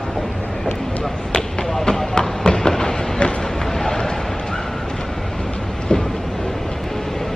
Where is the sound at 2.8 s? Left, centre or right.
Left.